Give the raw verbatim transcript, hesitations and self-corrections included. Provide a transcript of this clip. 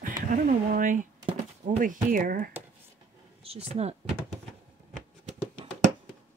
I don't know why over here it's just not.